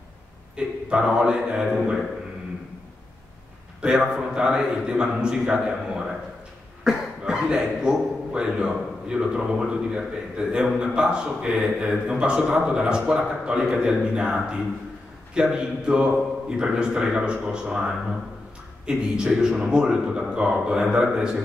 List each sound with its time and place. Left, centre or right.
0.6 s a man's voice: centre
1.7 s a man's voice: centre
4.0 s a man's voice: centre